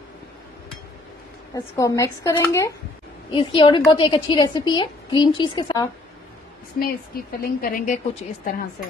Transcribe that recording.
इसको मिक्स करेंगे। इसकी और भी बहुत एक अच्छी रेसिपी है क्रीम चीज के साथ। इसमें इसकी फिलिंग करेंगे कुछ इस तरह से।